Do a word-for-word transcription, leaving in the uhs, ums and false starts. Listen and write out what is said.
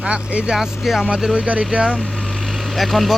এই যে আজকে আমাদের ওই গাড়িটা এখন।